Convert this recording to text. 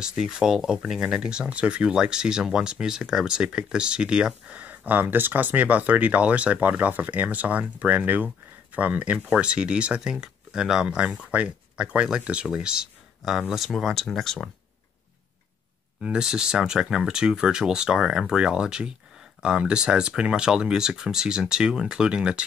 The full opening and ending song. So if you like season 1's music, I would say pick this CD up. This cost me about $30. I bought it off of Amazon, brand new, from Import CDs, I think. And I quite like this release. Let's move on to the next one. And this is soundtrack number 2, Virtual Star Embryology. This has pretty much all the music from season 2, including the